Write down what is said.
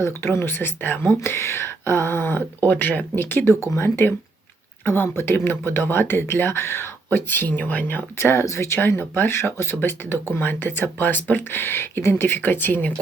Електронну систему. Отже, які документи вам потрібно подавати для оцінювання? Це, звичайно, перше, особисті документи, це паспорт, ідентифікаційний.